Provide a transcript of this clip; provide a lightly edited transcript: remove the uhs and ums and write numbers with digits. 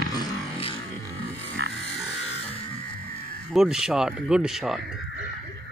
Good shot, good shot.